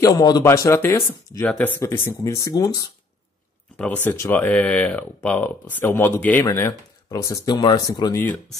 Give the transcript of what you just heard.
Que é o modo baixa latência, de até 55 milissegundos, para você ativar, é o modo gamer, né? Para você ter uma maior sincronia.